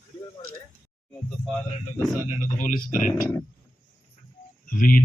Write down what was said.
Of the Father and of the Son and of the Holy Spirit. We